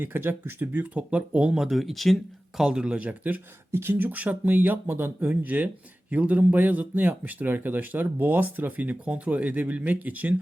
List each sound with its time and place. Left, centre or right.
0.0 s speech: right; by 2.1 s centre
2.6 s speech: centre
3.7 s speech: right